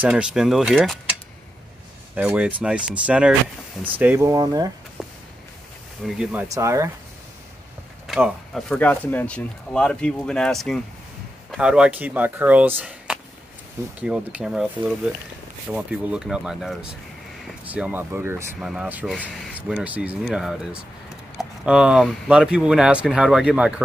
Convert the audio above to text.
Center spindle here. That way it's nice and centered and stable on there. I'm gonna get my tire. Oh, I forgot to mention, a lot of people have been asking, how do I keep my curls? Can you hold the camera up a little bit? I don't want people looking up my nose. See all my boogers, my nostrils. It's winter season, you know how it is. A lot of people have been asking, how do I get my curls?